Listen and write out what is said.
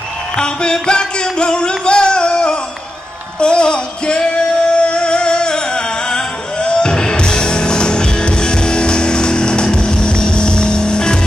I'll be back in Blue River again.